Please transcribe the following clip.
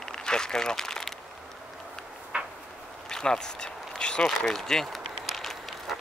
Сейчас скажу. 15 часов, то есть день.